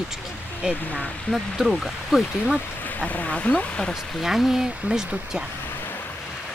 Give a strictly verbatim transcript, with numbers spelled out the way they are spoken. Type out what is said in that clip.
Една над друга, които имат равно разстояние между тях.